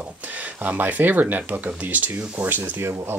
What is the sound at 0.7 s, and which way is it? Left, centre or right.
Speech, right.